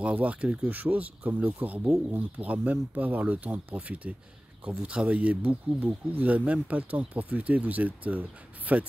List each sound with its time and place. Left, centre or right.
0.0 s speech: right
0.7 s speech: right